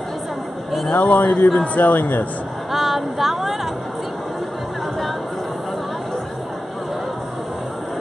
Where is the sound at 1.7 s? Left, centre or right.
Left.